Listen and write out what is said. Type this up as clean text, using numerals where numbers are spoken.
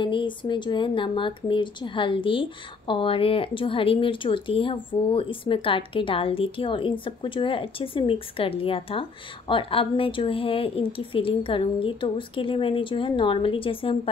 मैंने इसमें जो है नमक, मिर्च, हल्दी और जो हरी मिर्च होती है वो इसमें काट के डाल दी थी और इन सबको जो है अच्छे से मिक्स कर लिया था। और अब मैं जो है इनकी फिलिंग करूँगी। तो उसके लिए मैंने जो है नॉर्मली जैसे हम